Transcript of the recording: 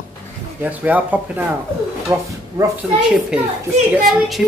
Yes, we are popping out. We're off to the chippy, just to get some chippy.